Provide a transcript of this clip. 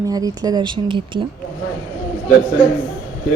मी आधी इथलं दर्शन घेतलं. इस दर्शन के.